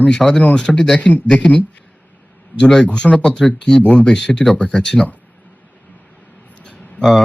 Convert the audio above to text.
আমি সারাদিন অনুষ্ঠানটি দেখিনি, জুলাই ঘোষণাপত্রে কি বলবে সেটির অপেক্ষায় ছিলাম।